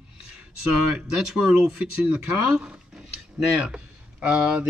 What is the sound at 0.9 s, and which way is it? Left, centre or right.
Speech, centre.